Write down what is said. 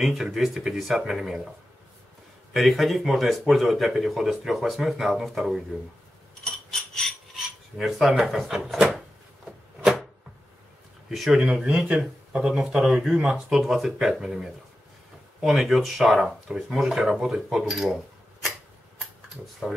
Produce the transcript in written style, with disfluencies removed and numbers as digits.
Удлинитель 250 мм. Переходник можно использовать для перехода с 3/8 на 1/2 дюйма. Универсальная конструкция. Еще один удлинитель под 1/2 дюйма 125 мм. Он идет шаром, то есть можете работать под углом.